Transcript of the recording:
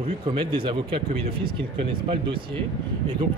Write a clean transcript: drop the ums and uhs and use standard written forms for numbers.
Vu commettre des avocats commis d'office qui ne connaissent pas le dossier et donc.